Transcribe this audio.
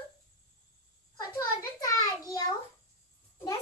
ขอโทษนะจ้าเดี๋ยว